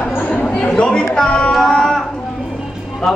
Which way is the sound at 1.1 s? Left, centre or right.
Centre.